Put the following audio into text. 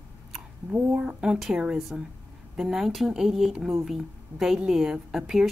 War on Terrorism. The 1988 movie They Live appears.